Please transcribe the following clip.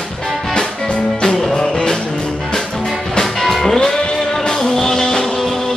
To a heart is true. Well, I don't wanna.